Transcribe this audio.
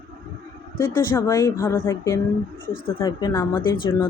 তো সবাই ভালো থাকবেন, সুস্থ থাকবেন, আমাদের জন্য।